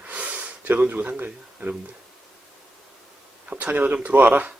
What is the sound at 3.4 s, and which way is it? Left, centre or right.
Speech, right.